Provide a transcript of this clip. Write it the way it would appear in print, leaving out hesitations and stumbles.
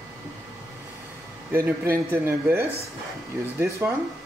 When you print in ABS, use this one.